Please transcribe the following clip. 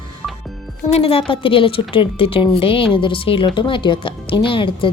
അങ്ങനെ ഇതാ പത്തിരിയെല്ലാം ചുട്ടെടുത്തിട്ടുണ്ട്. ഇനി ഇതൊരു സൈഡിലോട്ട് മാറ്റി വെക്കാം. ഇനി അടുത്തത്.